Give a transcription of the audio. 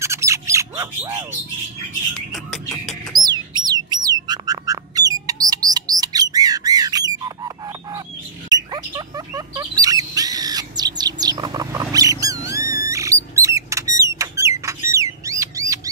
(no speech)